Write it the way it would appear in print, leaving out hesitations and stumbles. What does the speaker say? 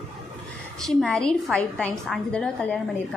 She married five times. அஞ்சு தடவை கல்யாணம் பண்ணியிருக்காங்க.